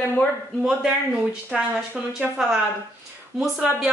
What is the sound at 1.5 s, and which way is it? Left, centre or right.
A woman's voice, centre.